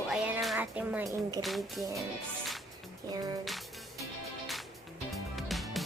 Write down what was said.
Ayan ang ating mga ingredients. Yan.